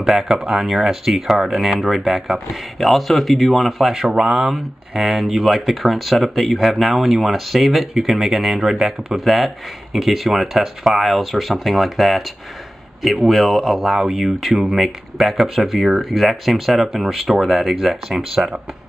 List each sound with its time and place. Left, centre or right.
0.0 s speech: centre
4.1 s speech: right
4.4 s speech: centre
13.3 s speech: centre